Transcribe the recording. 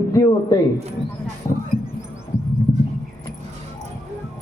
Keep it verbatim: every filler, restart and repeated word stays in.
शुद्धी होते.